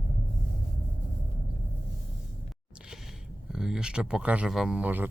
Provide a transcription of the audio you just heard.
Jeszcze pokażę Wam może.